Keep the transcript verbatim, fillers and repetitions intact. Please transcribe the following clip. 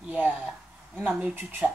Yeah, nna metwitwa.